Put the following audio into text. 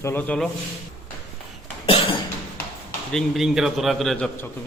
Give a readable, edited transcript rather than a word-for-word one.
চলো চলো, রিং বিরিং করে দৌড়া দৌড়ে যাচ্ছ তুমি।